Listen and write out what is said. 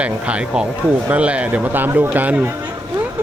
หล่งขายของถูกนั่นแหละ เดี๋ยวมาตามดูกัน